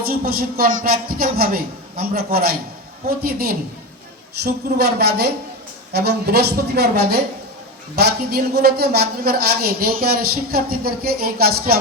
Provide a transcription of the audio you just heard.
প্রশিক্ষণ প্র্যাকটিক্যালভাবে আমরা করাই প্রতিদিন, শুক্রবার বাদে এবং বৃহস্পতিবার বাদে বাকি দিনগুলোতে মাগরিবের আগে ডে কেয়ারের শিক্ষার্থীদেরকে এই কাজটি।